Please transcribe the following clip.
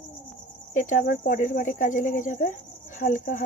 এটা আবার পরের বারে কাজে লেগে যাবে। হালকা।